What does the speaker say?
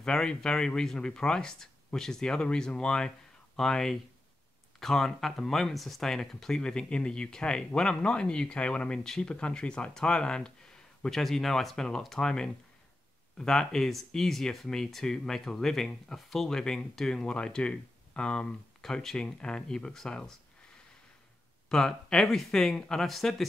Very, very reasonably priced, which is the other reason why I can't at the moment sustain a complete living in the UK. When I'm not in the UK, when I'm in cheaper countries like Thailand, which, as you know, I spend a lot of time in, that is easier for me to make a living, a full living, doing what I do, coaching and ebook sales. But everything, and I've said this